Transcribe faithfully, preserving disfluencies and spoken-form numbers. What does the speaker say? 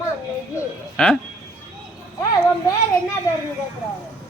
ஆ? ஏ, உன் பேர் என்ன பேருன்னு கேட்குறாங்க.